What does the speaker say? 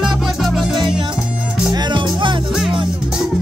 La fuerza placeña. Pero bueno.